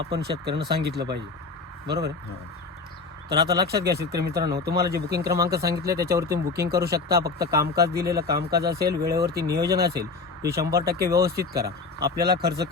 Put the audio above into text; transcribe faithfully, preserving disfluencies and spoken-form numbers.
आपण शेतकऱ्यांना सांगितलं पाहिजे, बरोबर आहे? हो. तर आता लक्षात घ्या शेतकरी मित्रांनो, तुम्हाला जे बुकिंग क्रमांक सांगितले त्याच्यावर तुम्ही बुकिंग करू शकता. फक्त कामकाज दिलेलं कामकाज असेल, वेळेवरती नियोजन असेल, ते शंभर टक्के व्यवस्थित करा. आपल्याला खर्च.